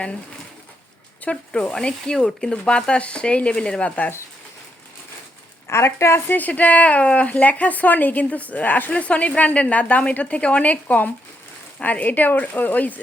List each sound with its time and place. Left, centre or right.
1.2 s speech: left
5.6 s a woman's voice: left
6.2 s speech: left